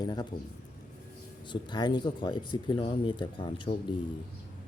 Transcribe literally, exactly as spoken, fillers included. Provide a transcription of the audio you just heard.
นะครับผม สุดท้ายนี้ก็ขอ FC พี่น้องมีแต่ความโชคดี